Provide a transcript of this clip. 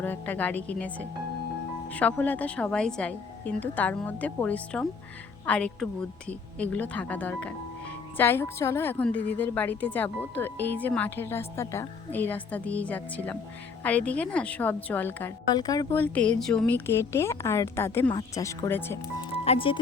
একটা গাড়ি কিনেছে। সফলতা সবাই চায়, কিন্তু তার মধ্যে পরিশ্রম আর একটু বুদ্ধি এগুলো থাকা দরকার। যাই হোক, চলো এখন দিদিদের বাড়িতে যাব। তো এই যে মাঠের রাস্তাটা, এই রাস্তা দিয়েই যাচ্ছিলাম। আর এদিকে না সব জলকার, জলকার বলতে জমি কেটে আর তাতে মাছ চাষ করেছে। আর যেতে